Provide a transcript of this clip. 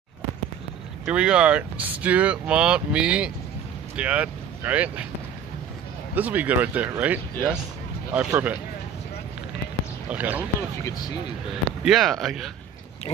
Here we are, Stu, Mom, me, Dad, right? This will be good right there, right? Yes? All right, perfect. Okay. I don't know if you could see the... Yeah.